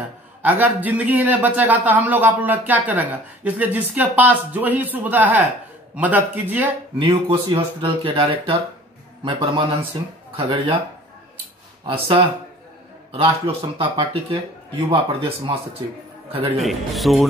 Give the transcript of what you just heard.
अगर जिंदगी ही नहीं बचेगा तो हम लोग आप लोग क्या करेंगे। इसलिए जिसके पास जो ही सुविधा है मदद कीजिए। न्यू कोसी हॉस्पिटल के डायरेक्टर मैं परमानंद सिंह खगड़िया, सह राष्ट्रीय लोक समता पार्टी के युवा प्रदेश महासचिव खगड़िया।